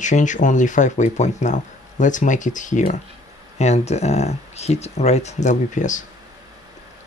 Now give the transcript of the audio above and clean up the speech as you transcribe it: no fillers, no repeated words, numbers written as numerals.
Change only 5 waypoint now. Let's make it here and hit right WPS.